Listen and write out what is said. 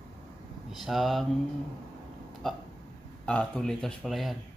Isang 2 liters pala yan.